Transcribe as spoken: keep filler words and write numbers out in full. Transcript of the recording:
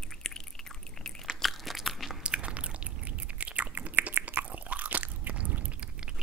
(no speech)